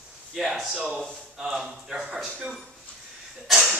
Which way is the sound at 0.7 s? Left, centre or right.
Centre.